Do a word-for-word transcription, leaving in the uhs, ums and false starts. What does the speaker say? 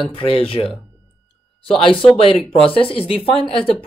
Pressure. So isobaric process is defined as the